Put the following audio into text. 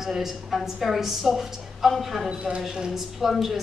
And very soft, unpadded versions, plungers.